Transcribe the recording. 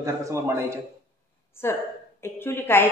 विद्यार्थ्यांसमोर मांडायचे? Sir, actually काय.